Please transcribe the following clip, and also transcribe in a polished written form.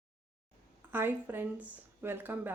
Hi friends, welcome back.